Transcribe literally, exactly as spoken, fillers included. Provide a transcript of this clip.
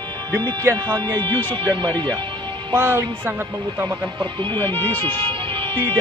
Demikian halnya Yusuf dan Maria, paling sangat mengutamakan pertumbuhan Yesus, tidak.